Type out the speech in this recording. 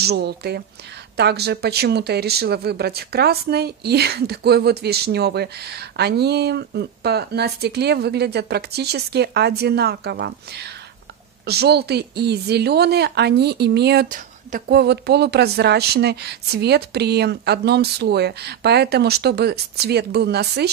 Желтый. Также почему-то я решила выбрать красный и такой вот вишневый. Они на стекле выглядят практически одинаково. Желтый и зеленый, они имеют такой вот полупрозрачный цвет при одном слое. Поэтому, чтобы цвет был насыщенный,